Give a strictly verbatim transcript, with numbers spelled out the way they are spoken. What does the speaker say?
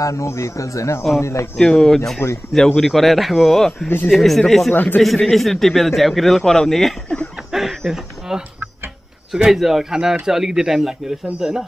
No vehicles होइन, only like त्यो झ्याउकुरी। झ्याउकुरी कराइरहेको हो। यसरी यसरी यसरी यसरी टिपेर झ्याउकुरीलाई कराउने क्या। सो गाइज, खाना चाहिँ अलिकति टाइम लाग्ने रहेछ नि त, होइन?